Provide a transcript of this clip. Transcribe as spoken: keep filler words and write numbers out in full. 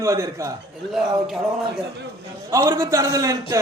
இருக்கா? இல்ல, அவர் கிழவனா இருக்கிறான். அவருக்கும் தரதில்லைன்ட்டு.